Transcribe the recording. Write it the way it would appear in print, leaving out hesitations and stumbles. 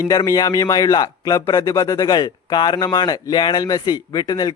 Inter മിയാമിയുമായുള്ള club പ്രതിബദ്ധതകൾ കാരണമാണ് Lionel Messi വിട്ടുനിൽക്കുന്നത്.